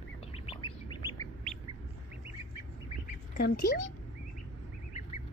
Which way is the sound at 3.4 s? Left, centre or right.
Left.